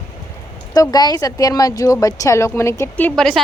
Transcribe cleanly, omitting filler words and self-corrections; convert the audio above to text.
તો ગાઈસ, અત્યારમાં જુઓ, બચ્ચા લોકો મને કેટલી પરેશાન.